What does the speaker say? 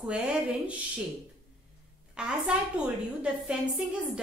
Square in shape. As I told you, the fencing is